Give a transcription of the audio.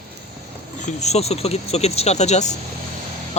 Şu soketi çıkartacağız.